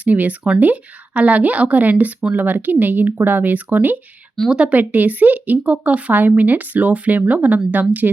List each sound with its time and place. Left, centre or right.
0.0 s speech: right
4.8 s speech: right